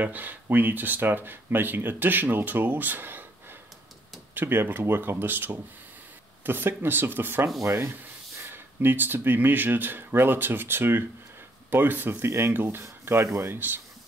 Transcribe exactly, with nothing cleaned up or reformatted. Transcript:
We need to start making additional tools to be able to work on this tool. The thickness of the frontway needs to be measured relative to both of the angled guideways.